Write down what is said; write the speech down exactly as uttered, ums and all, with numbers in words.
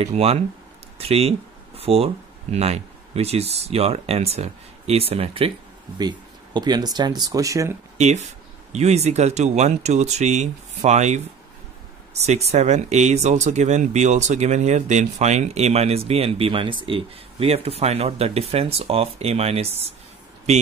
One, three, four, nine, which is your answer, asymmetric B. Hope you understand this question. If U is equal to one, two, three, five, six, seven, A is also given, B also given here, then find A minus B and B minus A. We have to find out the difference of A minus B.